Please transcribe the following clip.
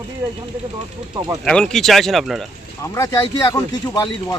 এইখান থেকে 10 ফুট তফাৎ। এখন কি চাইছেন আপনারা? আমরা চাইছি এখন কিছু বালির।